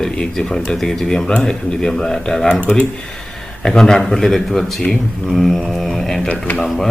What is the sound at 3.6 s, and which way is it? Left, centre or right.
Speech, centre.